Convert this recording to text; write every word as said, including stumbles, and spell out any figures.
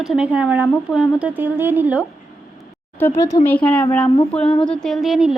প্রথমে এখানে আমার আম্মু পরিমাণ মতো তেল দিয়ে নিল। তো প্রথমে এখানে আমার আম্মু পরিমাণ মতো তেল দিয়ে নিল।